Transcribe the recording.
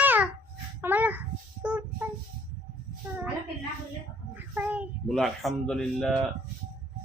বলো আলহামদুলিল্লাহ।